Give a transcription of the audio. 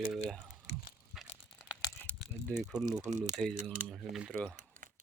હવે બધું ખુલ્લું ખુલ્લું થઈ જવાનું છે મિત્રો.